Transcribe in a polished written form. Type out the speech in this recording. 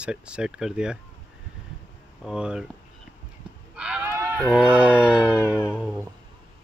Set कर दिया है। और ओ।